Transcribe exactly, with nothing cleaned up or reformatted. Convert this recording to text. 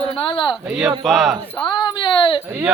குருநாதா. ஐயப்பா. சாமியே.